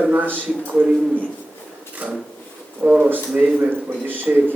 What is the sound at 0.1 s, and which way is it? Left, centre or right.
A man's voice, right.